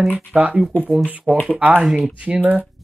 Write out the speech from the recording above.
tá? E o cupom de desconto Argentina.